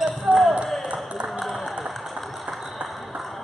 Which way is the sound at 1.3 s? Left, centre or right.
Centre.